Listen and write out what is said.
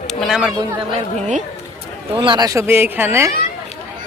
মানে আমার বোন জামাইয়ের ভিনি। তো ওনারা সবই এইখানে।